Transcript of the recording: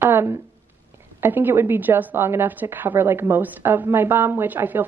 I think it would be just long enough to cover like most of my bum, which I feel